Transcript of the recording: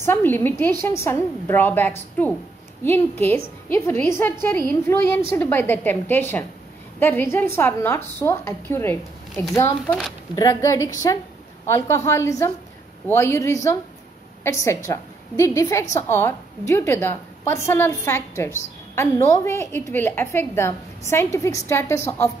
Some limitations and drawbacks too. In case if researcher influenced by the temptation, the results are not so accurate. Example, drug addiction, alcoholism, voyeurism, etc. The defects are due to the personal factors and no way it will affect the scientific status of